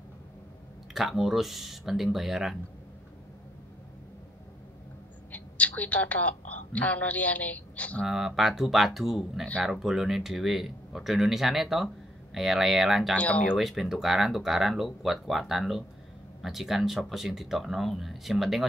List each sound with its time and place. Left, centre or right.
0.9 s speech: centre
5.3 s a woman's voice: centre
8.0 s speech: centre
13.1 s speech: centre
13.6 s speech: centre